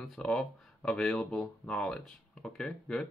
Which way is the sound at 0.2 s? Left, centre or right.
Centre.